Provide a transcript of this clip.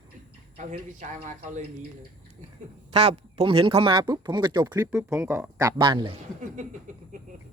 เขาเห็นพี่ชายมาเขาเลยหนีเลย ถ้าผมเห็นเขามาปุ๊บผมก็จบคลิปปุ๊บผมก็กลับบ้านเลย